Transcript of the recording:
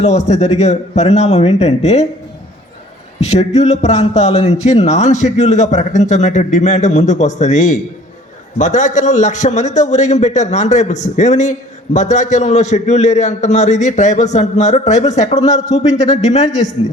వస్తే జరిగే పరిణామం ఏంటంటే షెడ్యూల్ ప్రాంతాల నుంచి నాన్ షెడ్యూల్గా ప్రకటించమన్నట్టు డిమాండ్ ముందుకు వస్తుంది. భద్రాచలంలో 1,00,000 మందితో ఊరేగింపు పెట్టారు నాన్ ట్రైబల్స్. ఏమని? భద్రాచలంలో షెడ్యూల్డ్ ఏరియా అంటున్నారు, ఇది ట్రైబల్స్ అంటున్నారు, ట్రైబల్స్ ఎక్కడున్నారో చూపించడం డిమాండ్ చేసింది.